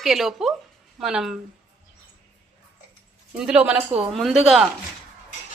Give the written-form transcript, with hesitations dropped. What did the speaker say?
లోపు మనం ఇందులో మనకు ముందుగా.